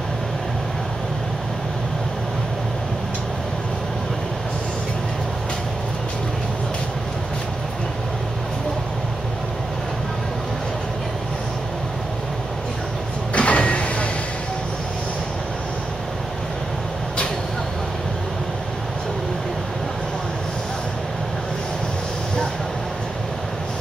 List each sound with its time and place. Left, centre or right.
13.3 s sliding door: left